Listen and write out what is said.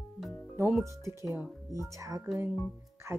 너무 기특해요. 이 작은